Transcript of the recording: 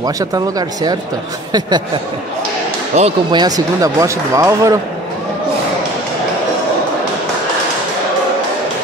Bocha tá no lugar certo. Vamos acompanhar a segunda bocha do Álvaro.